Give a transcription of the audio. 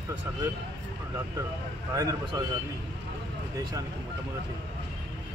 Doctor Rajendra Prasad గారిని ఈ దేశానికి మొట్టమొదటి.